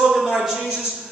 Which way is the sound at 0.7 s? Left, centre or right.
Centre.